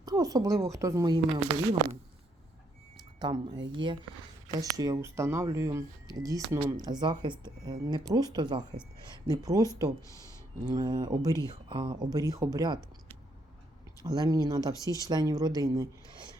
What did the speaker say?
А особливо хто з моїми оберігами, там є те, що я устанавлюю дійсно захист, не просто захист, не просто оберіг, а оберіг-обряд. Але мені треба всіх членів родини.